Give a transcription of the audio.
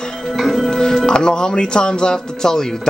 I don't know how many times I have to tell you.